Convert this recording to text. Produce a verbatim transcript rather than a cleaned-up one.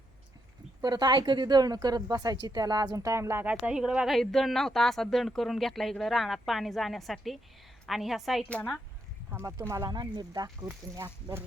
परत आई कधी दळणं करत बसायची, त्याला अजून टाईम लागायचा. इकडं बघा, हे दण नव्हता, असा दण करून घेतला इकडं रानात पाणी जाण्यासाठी. आणि ह्या साईडला ना, थांबा तुम्हाला ना नीट दाखवतो मी आपलं.